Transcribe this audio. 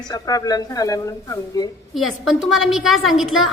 Problem झालाय म्हणून थांबली. येस, पण तुम्हाला मी काय सांगितलं?